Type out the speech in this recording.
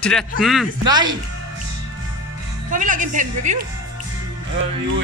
13. Nei! Kan vi lage en pen review? Jo.